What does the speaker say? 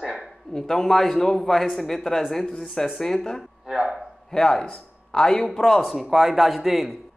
Então o mais novo vai receber 360 reais. Aí o próximo, qual a idade dele?